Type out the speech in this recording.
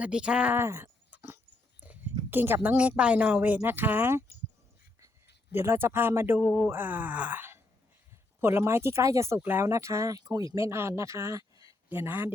วัสดีค่ะ กินกับน้องเง็ก by นอร์เวย์นะคะ เดี๋ยวเราจะพามาดู ผลไม้ที่ใกล้จะสุกแล้วนะคะ คงอีกไม่นานนะคะ เดี๋ยวนะ